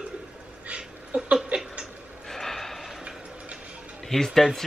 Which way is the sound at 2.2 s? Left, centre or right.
Centre.